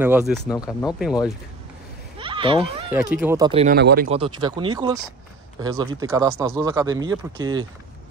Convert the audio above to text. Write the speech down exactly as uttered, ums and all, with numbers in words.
Negócio desse não, cara. Não tem lógica. Então, é aqui que eu vou estar treinando agora enquanto eu estiver com o Nicolas. Eu resolvi ter cadastro nas duas academias porque